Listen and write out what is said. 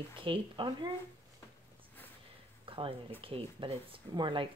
Cape on her. I'm calling it a cape, but it's more like